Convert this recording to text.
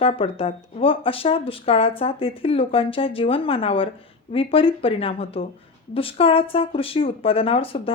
पडतात व अशा दुष्काळाचा तेथील लोकांच्या जीवनमानावर विपरीत परिणाम होतो. दुष्काळाचा कृषी उत्पादनावर सुद्धा.